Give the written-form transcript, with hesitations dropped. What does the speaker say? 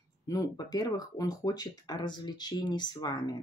Ну, во-первых, он хочет развлечений с вами.